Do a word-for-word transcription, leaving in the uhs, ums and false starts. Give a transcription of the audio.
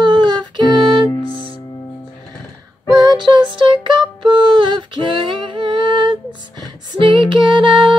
Of kids. We're just a couple of kids sneaking out.